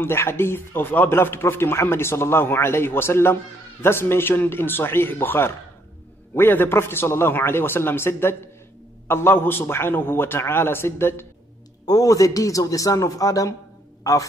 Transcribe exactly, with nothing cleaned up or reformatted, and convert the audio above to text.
The hadith of our beloved Prophet Muhammad sallallahu alayhi wasallam, thus mentioned in Sahih Bukhari, where the Prophet sallallahu alayhi wasallam said that Allah subhanahu wa ta'ala said that all the deeds of the son of Adam are.